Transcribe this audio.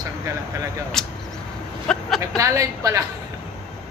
Sanggala talaga, oh. Nagla-live pala.